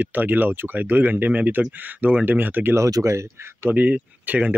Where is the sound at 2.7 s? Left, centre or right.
Right.